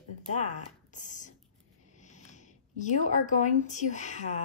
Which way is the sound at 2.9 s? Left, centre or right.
Left.